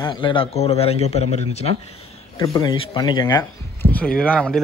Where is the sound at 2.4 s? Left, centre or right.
Centre.